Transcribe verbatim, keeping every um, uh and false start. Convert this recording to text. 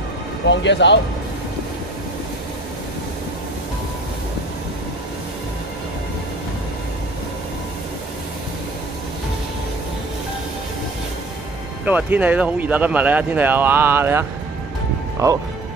放隻手。今日天氣都好熱啦，今日咧天氣啊，哇，你睇，好。